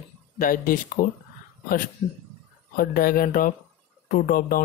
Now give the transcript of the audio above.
Write this code. First drag and drop two drop down.